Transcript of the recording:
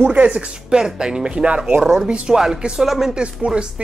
Purga es experta en imaginar horror visual que solamente es puro